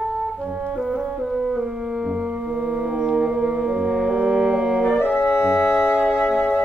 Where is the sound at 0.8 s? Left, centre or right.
Centre.